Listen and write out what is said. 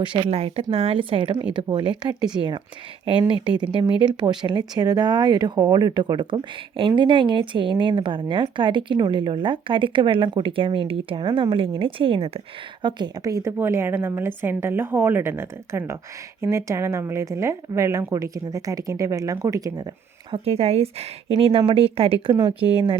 പോർഷനിലായിട്ട് നാല് സൈഡും ഇതുപോലെ കട്ട് ചെയ്യണം. എന്നിട്ട് ഇതിന്റെ മിഡിൽ പോർഷനിൽ ചെറുതായൊരു ഹോൾ ഇട്ട് കൊടുക്കും. എന്തിനാണ് ഇങ്ങനെ ചെയ്യുന്നതെന്ന് പറഞ്ഞാൽ കരിക്കിനുള്ളിലുള്ള കരിക്ക് വെള്ളം കുടിക്കാൻ വേണ്ടിയിട്ടാണ് നമ്മളിങ്ങനെ ചെയ്യുന്നത്. ഓക്കെ, അപ്പോൾ ഇതുപോലെയാണ് നമ്മൾ സെൻറ്ററിൽ ഹോൾ ഇടുന്നത്, കണ്ടോ. എന്നിട്ടാണ് നമ്മളിതിൽ വെള്ളം കുടിക്കുന്നത്, കരിക്കിന്റെ വെള്ളം കുടിക്കുന്നത്. ഓക്കെ ഗൈസ്, ഇനി നമ്മുടെ ഈ കരിക്ക് നോക്കി.